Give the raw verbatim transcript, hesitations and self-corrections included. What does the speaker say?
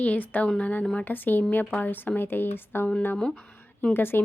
చేస్తూ ఉన్నాను అనమాట. సేమియా పాయసం అయితే చేస్తూ ఉన్నాము. ఇంకా సేమియా.